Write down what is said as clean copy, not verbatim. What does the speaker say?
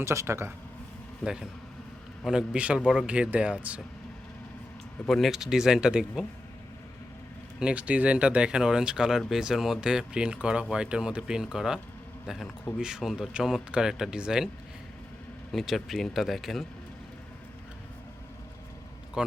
50 টাকা। দেখেন অনেক বিশাল বড় ঘের দেয়া আছে। এরপর নেক্সট ডিজাইনটা দেখব। নেক্সট ডিজাইনটা দেখেন, অরেঞ্জ কালার বেজের মধ্যে প্রিন্ট করা, হোয়াইটের মধ্যে প্রিন্ট করা। দেখেন খুবই সুন্দর চমৎকার একটা ডিজাইন। নিচের প্রিন্টটা দেখেন।